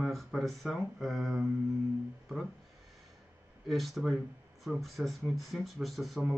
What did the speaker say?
Reparação. Pronto. Este também foi um processo muito simples, bastou só uma